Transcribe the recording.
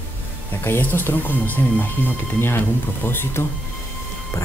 Y acá ya estos troncos, no sé, me imagino que tenían algún propósito. Para